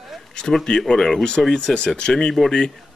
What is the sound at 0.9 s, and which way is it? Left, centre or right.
Speech, centre.